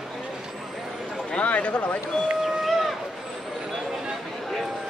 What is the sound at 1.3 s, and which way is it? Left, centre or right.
Speech, left.